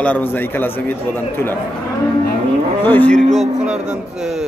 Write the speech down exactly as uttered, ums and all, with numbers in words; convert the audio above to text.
Buqalarimizdan ikkalasi ham e'tibordan to'la. Yirikroq buqalardan.